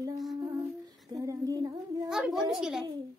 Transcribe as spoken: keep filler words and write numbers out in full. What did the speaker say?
अभी बहुत मुश्किल है।